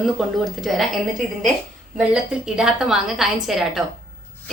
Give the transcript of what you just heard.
ഒന്ന് കൊണ്ടു കൊടുത്തിട്ട് വരാം. എന്നിട്ട് ഇതിന്റെ വെള്ളത്തിൽ ഇടാത്ത മാങ്ങ കാണിച്ചു തരാം കേട്ടോ.